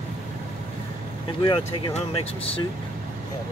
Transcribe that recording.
Maybe we ought to take him home and make some soup.